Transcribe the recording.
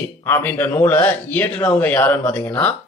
அப்படின்ற நூலை இயற்றினவங்க யாருன்னு பார்த்தீங்கன்னா